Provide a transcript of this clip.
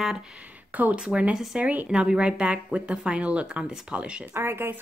Add coats where necessary, and I'll be right back with the final look on these polishes. Alright guys,